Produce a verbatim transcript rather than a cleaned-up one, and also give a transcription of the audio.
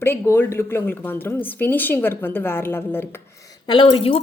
அப்படியே கோல்டு லுக்கில் உங்களுக்கு வந்துடும். ஃபினிஷிங் ஒர்க் வந்து வேறு லெவலில் இருக்குது. நல்ல ஒரு யூ.